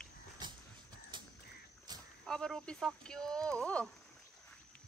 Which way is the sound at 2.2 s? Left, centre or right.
Centre.